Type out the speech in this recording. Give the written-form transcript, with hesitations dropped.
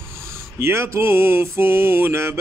يطوفون.